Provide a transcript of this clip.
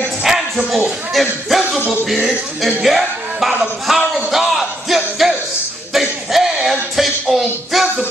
Intangible, invisible beings, and yet by the power of God, get this, they can take on visible.